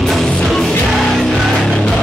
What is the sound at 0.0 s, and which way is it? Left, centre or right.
Music, centre.